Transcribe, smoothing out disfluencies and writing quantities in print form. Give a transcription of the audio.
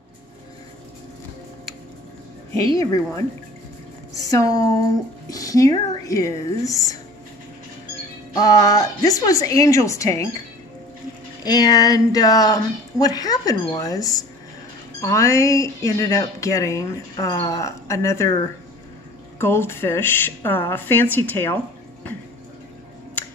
Hey everyone. So here is, this was Angel's tank, and what happened was I ended up getting another goldfish, fancy tail.